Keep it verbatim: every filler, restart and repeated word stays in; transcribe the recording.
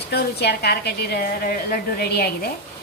ಎಷ್ಟೋ ರುಚಿಯಾದ ಖಾರಕಡ್ಡಿ ಲಡ್ಡು ರೆಡಿಯಾಗಿದೆ.